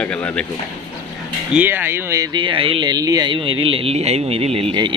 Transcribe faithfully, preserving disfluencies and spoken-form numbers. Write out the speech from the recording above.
क्या कर रहा है देखो, ये आई मेरी आई ले ली, आई मेरी ले ली, आई मेरी ले ली आई।